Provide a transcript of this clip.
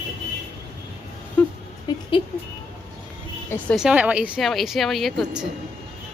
এসে আবার ইয়ে করছে।